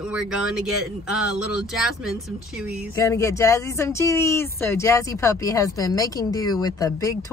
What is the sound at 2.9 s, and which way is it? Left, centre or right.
Speech, centre.